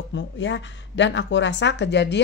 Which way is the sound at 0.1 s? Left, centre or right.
Left.